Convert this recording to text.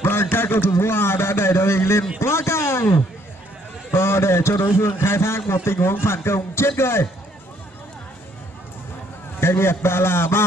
Vâng, các cầu thủ Hoa đã đẩy đội hình lên quá cao và để cho đối phương khai thác một tình huống phản công chết người. Cách biệt đã là 3.